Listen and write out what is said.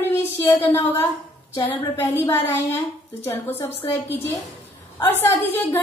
में शेयर करना होगा। चैनल पर पहली बार आए हैं तो चैनल को सब्सक्राइब कीजिए और साथ ही जो एक